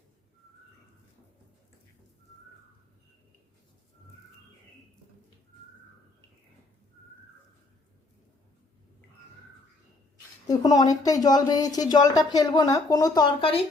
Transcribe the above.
দেখুন অনেকটাই জল বেরিয়েছে, জলটা ফেলবো না, কোনো তরকারি।